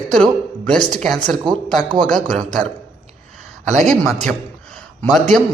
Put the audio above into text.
వ్యక్తులు బ్రెస్ట్ క్యాన్సర్కు తక్కువగా గురవుతారు. అలాగే మద్యం.